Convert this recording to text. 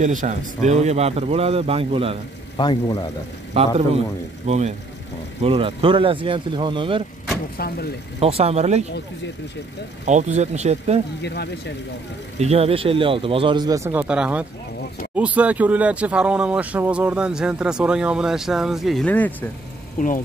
Kelishamiz. Devoga barter bo'ladi, bank bo'ladi. Bank bo'ladi. Barter bo'lmaydi. Bo'lmaydi. Bo'laveradi. To'ralasiga ham telefon nomer 91lik. 91lik 677 677 25 56. 25 56. Bozoringiz bersin, katta rahmat. Usta, ko'ringlarchi, Farg'ona mashina bozoridan Gentra so'ragan obunachilarimizga yili nechi? 16.